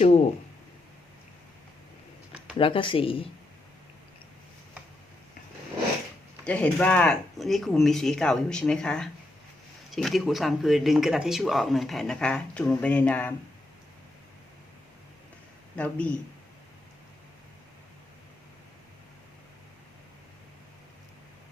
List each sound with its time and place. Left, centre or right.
2.6 s speech: centre
6.4 s speech: centre
15.7 s speech: centre